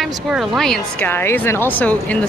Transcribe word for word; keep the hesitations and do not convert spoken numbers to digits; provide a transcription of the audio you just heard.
Times Square Alliance, guys, and also in the